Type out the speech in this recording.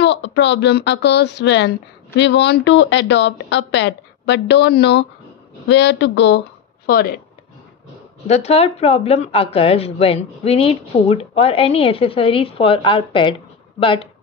Problem occurs when we want to adopt a pet but don't know where to go for it. The third problem occurs when we need food or any accessories for our pet but